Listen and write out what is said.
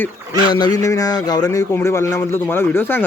नवीन नवीन ह्या गावरानी कोंबडी पालनामधलं तुम्हाला व्हिडिओ सांगा.